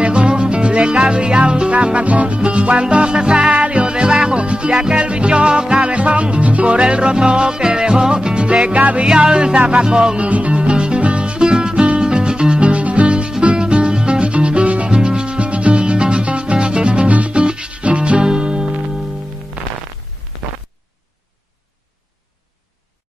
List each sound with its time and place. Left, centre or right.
0.0 s music: right
2.0 s music: right
3.2 s music: right
3.5 s music: right
3.8 s music: right
8.6 s music: right
9.0 s music: centre
9.3 s music: right
10.1 s music: right
10.6 s music: right
14.9 s music: right
18.2 s music: right
19.6 s music: right